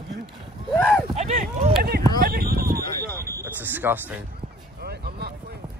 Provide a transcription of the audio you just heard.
That's disgusting. All right, I'm not playing.